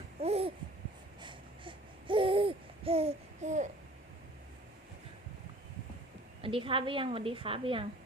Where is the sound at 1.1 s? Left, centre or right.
Centre.